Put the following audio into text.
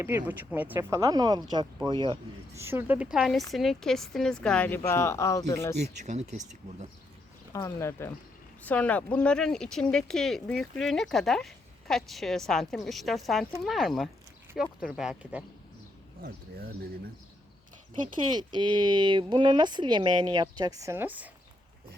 1,5 metre falan olacak boyu. Evet. Şurada bir tanesini kestiniz galiba, aldınız. İlk çıkanı kestik buradan. Anladım. Sonra bunların içindeki büyüklüğü ne kadar? Kaç santim? 3-4 santim var mı? Yoktur belki de. Vardır ya hemen hemen. Peki bunu nasıl yemeğini yapacaksınız?